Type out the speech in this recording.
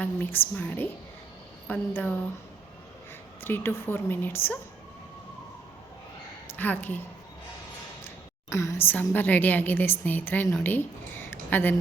Mix ಮಾಡಿ ಒಂದು 3 to 4 minutes ಹಾಕಿ. ಸಾಂಬಾರು ರೆಡಿಯಾಗಿದೆ ಸ್ನೇಹಿತರೆ, ನೋಡಿ ಅದನ್ನು.